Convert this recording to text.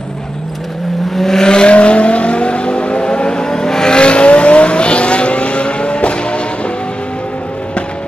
(no speech)